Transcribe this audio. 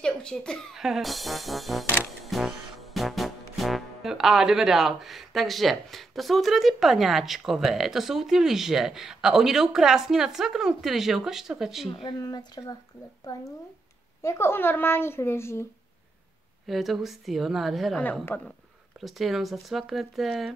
Učit. A jdeme dál. Takže to jsou teda ty paňáčkové, to jsou ty lyže a oni jdou krásně nacvaknout ty lyže, ukaž to, Kačí. No, vezmeme třeba klepaní, jako u normálních lyží. Je to hustý, jo, nádhera. A neupadnou. Prostě jenom zacvaknete.